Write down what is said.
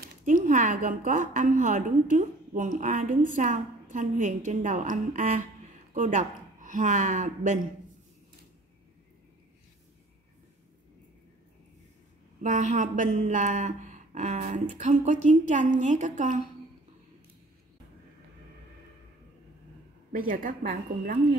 Tiếng hòa gồm có âm hờ đứng trước, quần oa đứng sau, thanh huyền trên đầu âm A. Cô đọc hòa bình. Và hòa bình là không có chiến tranh nhé các con. Bây giờ các bạn cùng lắng nghe.